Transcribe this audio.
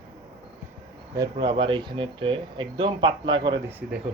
এরপর আবার এইখানে ট্রে একদম পাতলা করে দিচ্ছি, দেখুন।